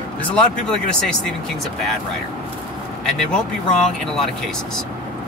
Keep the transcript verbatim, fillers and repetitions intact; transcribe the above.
There's a lot of people that are gonna say Stephen King's a bad writer, and they won't be wrong in a lot of cases.